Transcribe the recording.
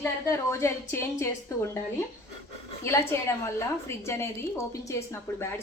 రెగ్యులర్గా రోజు అవి చేంజ్ చేస్తూ ఉండాలి. ఇలా చేయడం వల్ల ఫ్రిడ్జ్ అనేది ఓపెన్ చేసినప్పుడు బ్యాడ్.